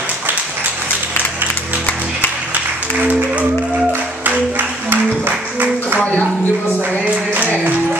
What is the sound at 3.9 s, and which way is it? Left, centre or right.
Music, right.